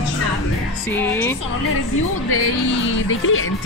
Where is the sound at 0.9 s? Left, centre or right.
Centre.